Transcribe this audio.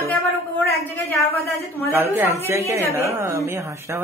আবার ওর এক জায়গায় যাওয়ার কথা আছে, তোমাদের কালকে এক জায়গায় না, আমি হাসনাবাদ।